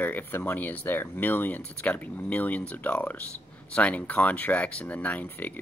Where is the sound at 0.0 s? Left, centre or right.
Left.